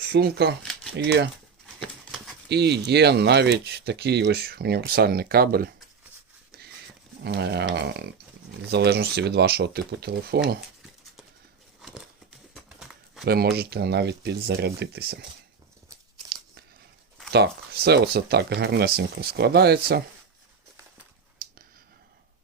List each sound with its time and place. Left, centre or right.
0.1 s speech: right
2.5 s speech: right
7.3 s speech: right
11.8 s a sound: centre
13.2 s speech: right
17.3 s speech: right